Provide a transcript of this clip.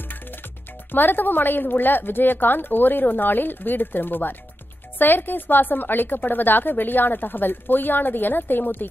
மருத்துவமனையில் உள்ள விஜயகாந்த் ஓரிரு நாளில் வீடு திரும்புவார். செயற்கை சுவாசம் அளிக்கப்படுவதாக வெளியான தகவல் பொய்யானது என தேமுதிக.